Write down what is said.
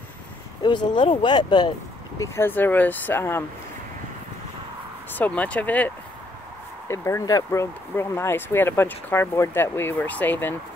It was a little wet, but because there was so much of it, it burned up real, real nice. We had a bunch of cardboard that we were saving.